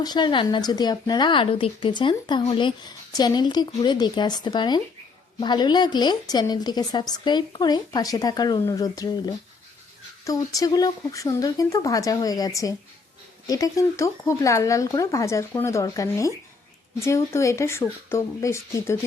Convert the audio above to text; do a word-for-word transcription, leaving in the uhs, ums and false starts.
মশলার রান্না যদি আপনারা আরও দেখতে চান তাহলে চ্যানেলটি ঘুরে দেখে আসতে পারেন। ভালো লাগলে চ্যানেলটিকে সাবস্ক্রাইব করে পাশে থাকার অনুরোধ রইল। তো উচ্ছেগুলো খুব সুন্দর কিন্তু ভাজা হয়ে গেছে। এটা কিন্তু খুব লাল লাল করে ভাজার কোনো দরকার নেই, যেহেতু এটা শুক্তো বেশ তিতো।